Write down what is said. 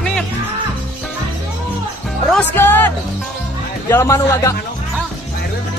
Teruskeun. Jalma nu.